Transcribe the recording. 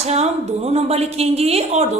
हम दोनों नंबर लिखेंगे और।